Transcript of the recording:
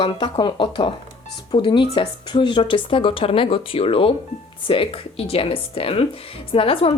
Mam taką oto spódnicę z przeźroczystego czarnego tiulu. Cyk, idziemy z tym. Znalazłam